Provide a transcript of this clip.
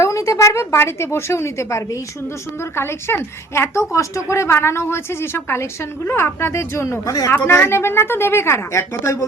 নিতে পারবে, বাড়িতে বসেও নিতে পারবে। এই সুন্দর সুন্দর কালেকশন এত কষ্ট করে বানানো হয়েছে, যেসব কালেকশনগুলো আপনাদের জন্য। মানে আপনারা নেবেন না তো নেবে কারা? এক কথায়।